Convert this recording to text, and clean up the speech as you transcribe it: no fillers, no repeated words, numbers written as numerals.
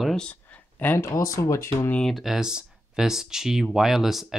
And also what you'll need is this Qi wireless